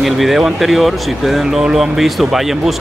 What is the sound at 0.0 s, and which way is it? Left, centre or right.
Speech, centre.